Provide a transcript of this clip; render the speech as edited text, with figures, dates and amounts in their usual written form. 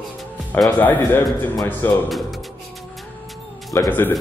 Like I said, I did everything myself. Like I said, the